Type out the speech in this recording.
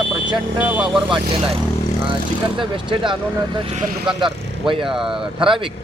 प्रचंड वावर वाढलेला आहे. चिकनचं वेस्टेज आणून तर चिकन दुकानदार ठराविक.